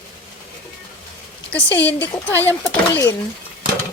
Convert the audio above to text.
Kasi hindi ko kayang putulin.